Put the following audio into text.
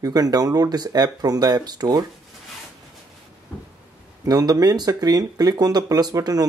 You can download this app from the App Store. Now on the main screen, click on the plus button on